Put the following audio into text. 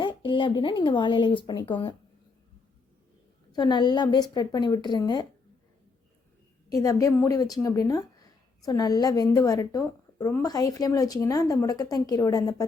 இல்லை அப்படின்னா நீங்கள் வாழையில யூஸ் பண்ணிக்கோங்க. ஸோ நல்லா அப்படியே ஸ்ப்ரெட் பண்ணி விட்டுருங்க. இதை அப்படியே மூடி வச்சிங்க அப்படின்னா ஸோ நல்லா வெந்து வரட்டும். ரொம்ப ஹை ஃப்ளேமில் வச்சிங்கன்னா அந்த முடக்கத்தான் கீரையோட அந்த